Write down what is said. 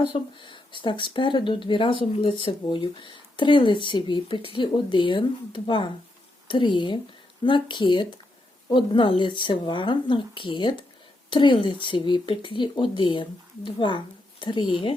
Разом, ось так спереду дві разом лицевою. Три лицеві петлі, 1, 2, 3, накид, одна лицева, накид, три лицеві петлі, 1, 2, 3.